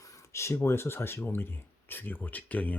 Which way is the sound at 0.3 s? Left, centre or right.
Left.